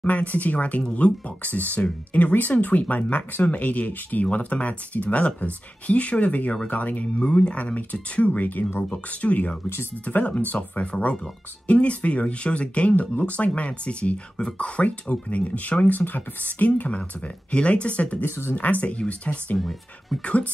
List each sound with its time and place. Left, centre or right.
0.0 s speech: left
10.8 s speech: left
18.2 s speech: left
18.6 s speech: left